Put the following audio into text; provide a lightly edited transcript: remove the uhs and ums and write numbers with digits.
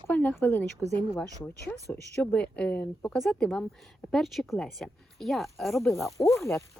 Буквально хвилиночку займу вашого часу, щоб показати вам перчик Леся. Я робила огляд.